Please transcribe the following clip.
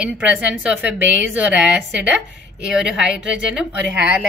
In presence of a base or acid ഈ ഒരു ഹൈഡ്രജനും ഒരു